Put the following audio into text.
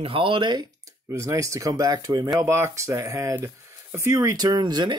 Holiday. It was nice to come back to a mailbox that had a few returns in it.